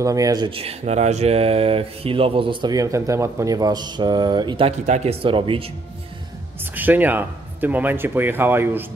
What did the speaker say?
Namierzyć. Na razie chwilowo zostawiłem ten temat, ponieważ i tak, i tak jest co robić. Skrzynia w tym momencie pojechała już.